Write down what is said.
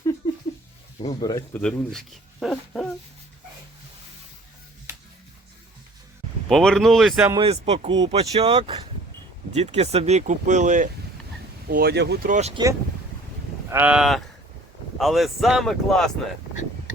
Вибирать подаруночки. Повернулися ми з покупочок. Дітки собі купили одягу трошки. Але саме класне,